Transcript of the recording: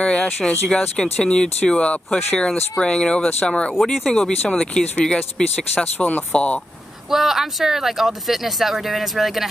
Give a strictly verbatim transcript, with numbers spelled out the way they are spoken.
Mary Ashton, as you guys continue to uh, push here in the spring and over the summer, what do you think will be some of the keys for you guys to be successful in the fall? Well, I'm sure like all the fitness that we're doing is really gonna